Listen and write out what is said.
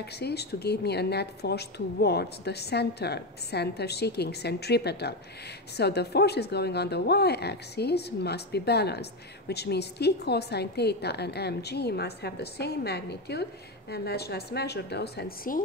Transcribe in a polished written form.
Axis to give me a net force towards the center, center seeking, centripetal. So the forces going on the y-axis must be balanced, which means T cosine theta and mg must have the same magnitude. And let's just measure those and see.